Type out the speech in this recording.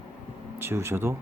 지우셔도.